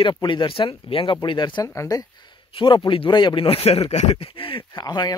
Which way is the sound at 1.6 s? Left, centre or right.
Left.